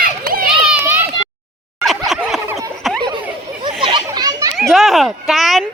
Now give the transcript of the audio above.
જો કાન.